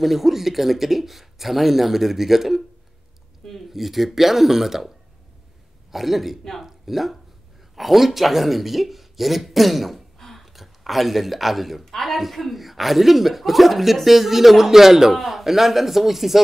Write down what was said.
እኔ ሁል ቀን እቅዴ ሰማይና ምድር ቢገጥም ኢትዮጵያ ነው የምመጣው አይደለ እንዴ? እና አሁን ውጭ ሀገር ነኝ ብዬ የልብን ነው አልልም። አላልክም። አልልም። ምክንያቱም ልቤ እዚህ ነው ሁሌ ያለው። እና አንዳንድ ሰዎች ሲሰሩ